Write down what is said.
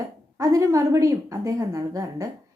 അതിന് മറുപടിയും അദ്ദേഹം നൽകാറുണ്ട്.